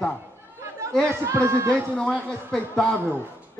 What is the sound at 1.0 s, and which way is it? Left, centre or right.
Speech, right.